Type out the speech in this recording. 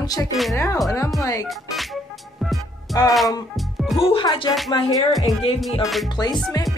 I'm checking it out and I'm like, who hijacked my hair and gave me a replacement?